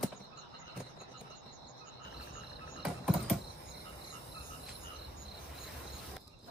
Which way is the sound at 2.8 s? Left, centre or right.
Centre.